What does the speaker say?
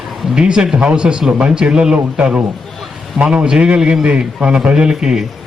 Decent హౌసెస్లో, మంచి ఇళ్లలో ఉంటారు. మనం చేయగలిగింది మన ప్రజలకి.